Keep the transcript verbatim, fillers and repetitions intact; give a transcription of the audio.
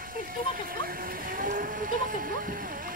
또 바뀌었어? 또 바뀌었어?